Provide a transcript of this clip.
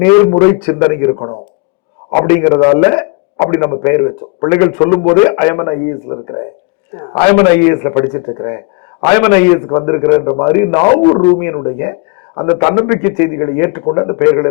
நேர்முறை சிந்தனை இருக்கணும் அப்படிங்கிறதால அப்படி நம்ம பெயர் வச்சோம். பிள்ளைகள் சொல்லும் போதே அயமன் ஐஏஎஸ்ல இருக்கிறேன், அயமன் ஐஏஎஸ்ல படிச்சுட்டு இருக்கிறேன், அயமன் ஐஏஎஸ்க்கு வந்திருக்கிறேன்ற மாதிரி நாகூர் ரூமியனுடைய அந்த தன்னம்பிக்கை செய்திகளை ஏற்றுக்கொண்டு அந்த பெயர்களை.